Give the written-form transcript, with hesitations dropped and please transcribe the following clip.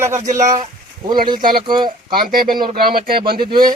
ನಗರ ಜಿಲ್ಲಾ ಹೂಲಹಳ್ಳಿ ತಾಲೂಕು ಕಾಂತೇಬೆನ್ನೂರು ಗ್ರಾಮಕ್ಕೆ ಬಂದಿದ್ವಿ.